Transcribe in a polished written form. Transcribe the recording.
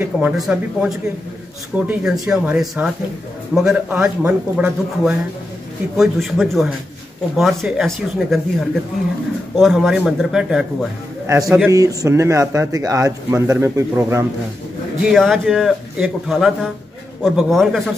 Commander साहब भी पहुंच गए, सिक्योरिटी एजेंसियां हमारे साथ हैं, मगर आज मन को बड़ा दुख हुआ है कि कोई दुश्मन जो है वो बाहर से ऐसी उसने गंदी हरकत की है और हमारे मंदिर पर अटैक हुआ है। ऐसा भी सुनने में आता है कि आज मंदिर में कोई प्रोग्राम था। जी, आज एक उठाला था और भगवान का सबसे।